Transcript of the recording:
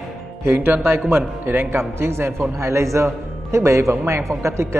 Hiện trên tay của mình thì đang cầm chiếc Zenfone 2 Laser. Thiết bị vẫn mang phong cách thiết kế.